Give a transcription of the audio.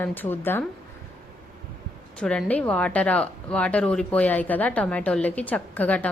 చూద్దాం. చూడండి, వాటర్ ఊరిపోయాయి కదా టొమాటోలకి. చక్కగా.